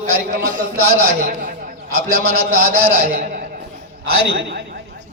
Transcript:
कार्यक्रमाचा सार आहे, आपल्या मनाचा आधार आहे आणि.